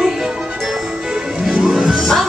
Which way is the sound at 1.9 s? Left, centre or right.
Centre.